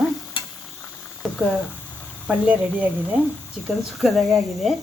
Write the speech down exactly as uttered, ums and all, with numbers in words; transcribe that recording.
ಸುಕ್ಕ ಪಲ್ಯ ರೆಡಿಯಾಗಿದೆ. ಚಿಕನ್ ಸುಕ್ಕದಾಗೆ ಆಗಿದೆ.